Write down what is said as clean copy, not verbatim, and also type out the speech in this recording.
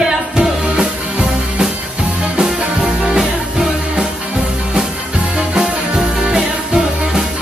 Barefoot. Barefoot. Barefoot.